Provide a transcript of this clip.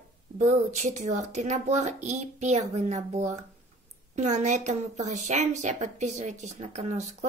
Был четвертый набор и первый набор. Ну а на этом мы прощаемся. Подписывайтесь на канал.